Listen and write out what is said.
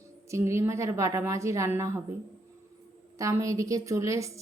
চিংড়ি মাছ আর বাটা মাছই রান্না হবে। তা আমি এদিকে চলে এসেছি।